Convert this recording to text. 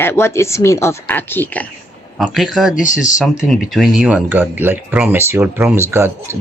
What is mean of Aqiqah? Aqiqah, this is something between you and God, like promise. You will promise God.